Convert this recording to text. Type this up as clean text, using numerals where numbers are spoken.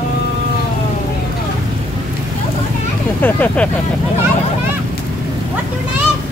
What's your name?